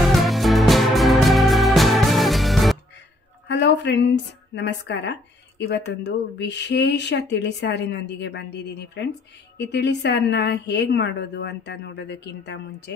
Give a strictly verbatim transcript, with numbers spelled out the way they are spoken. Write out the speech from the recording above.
Hello friends, ನಮಸ್ಕಾರ. ಇವತ್ತೊಂದು ವಿಶೇಷ ತಿಳಿಸಾರಿನೊಂದಿಗೆ ಬಂದಿದ್ದೀನಿ ಫ್ರೆಂಡ್ಸ್. ಈ ತಿಳಿಸಾರನ್ನ ಹೇಗೆ ಮಾಡೋದು ಅಂತ ನೋಡೋದಕ್ಕಿಂತ ಮುಂಚೆ.